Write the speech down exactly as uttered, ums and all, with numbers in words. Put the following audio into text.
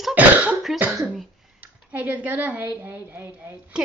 Stop, stop criticizing me. Hate is gonna hate, hate, hate, hate. Okay.